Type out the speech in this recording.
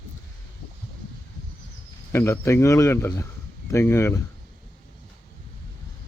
കണ്ട തെങ്ങുകൾ കണ്ടല്ലോ, തെങ്ങുകൾ.